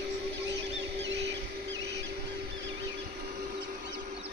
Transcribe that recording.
(no speech)